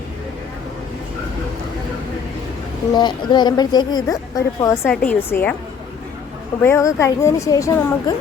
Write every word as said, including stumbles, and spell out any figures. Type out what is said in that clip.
പിന്നെ ഇത് വരുമ്പോഴത്തേക്ക് ഇത് ഒരു പേഴ്സായിട്ട് യൂസ് ചെയ്യാം. ഉപയോഗം കഴിഞ്ഞതിന് ശേഷം നമുക്ക്.